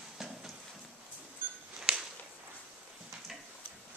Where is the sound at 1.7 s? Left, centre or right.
Centre.